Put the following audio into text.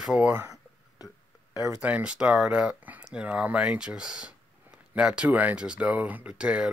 For everything to start up. You know, I'm anxious. Not too anxious though to tear it